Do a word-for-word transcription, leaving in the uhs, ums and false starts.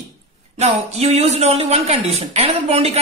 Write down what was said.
Now you used only one condition. Another boundary